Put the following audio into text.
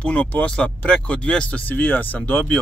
Puno posla, preko 200 CV-a sam dobio.